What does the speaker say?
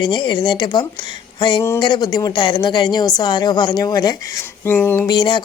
എഴുന്നേറ്റപ്പം ഭയങ്കര ബുദ്ധിമുട്ടായിരുന്നു. കഴിഞ്ഞ ദിവസം ആരോ പറഞ്ഞ പോലെ ബീന.